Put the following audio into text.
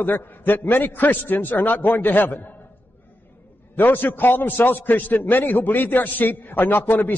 That many Christians are not going to heaven. Those who call themselves Christian, many who believe they are sheep, are not going to be